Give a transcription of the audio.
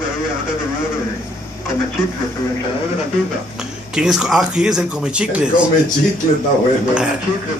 Come chicles, el entrenador de la Antigua. ¿Quién es el come chicles? El come chicle está bueno. Come chicles.